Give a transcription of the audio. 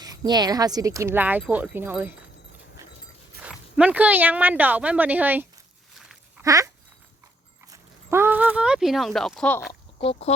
แย่แล้วเฮาสิได้กินหลายโพดพี่น้องเอ้ย มันคือหยังมันดอกมันบ่นี่เฮ้ย ฮะ ป๊าดพี่น้อง ดอกค้อ กกค้